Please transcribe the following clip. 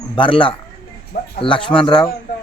Barla Lakshmanarao.